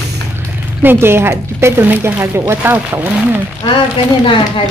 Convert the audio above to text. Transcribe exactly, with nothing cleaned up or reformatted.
Này chị hả, bé tụi này chị hả được qua tao tổ nữa ha. À cái này là.